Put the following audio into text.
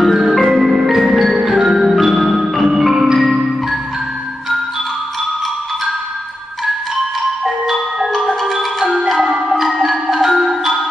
(no speech)